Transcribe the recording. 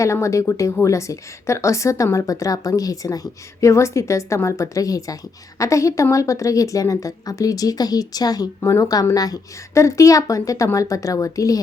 त्याला मध्ये कुठे होल असेल तर असं तमालपत्र आपण घ्यायचं नाही, व्यवस्थितच तमालपत्र घ्यायचं आहे. आता हे तमालपत्र घेतल्यानंतर आपली जी काही इच्छा आहे, मनोकामना आहे, तर ती आपण त्या तमालपत्रावरती लिहायची.